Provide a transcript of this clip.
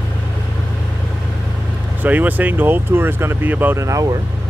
So he was saying the whole tour is going to be about an hour.